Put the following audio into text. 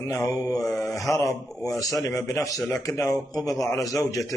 أنه هرب وسلم بنفسه، لكنه قبض على زوجته.